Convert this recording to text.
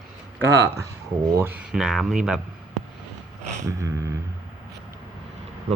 ก็โหน้ำนี่แบบ